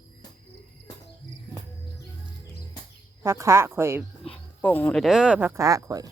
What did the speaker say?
ผักคะข่อยป่งเลยเด้อ ผักคะข่อย